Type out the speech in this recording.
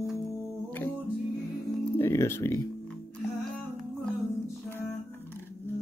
Okay. There you go, sweetie.